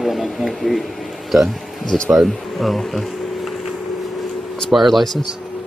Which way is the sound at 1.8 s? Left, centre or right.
Centre.